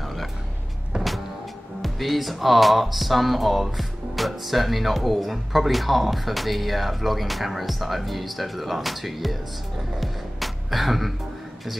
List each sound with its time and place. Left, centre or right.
0.0 s music: centre
0.9 s power windows: right
1.8 s speech: centre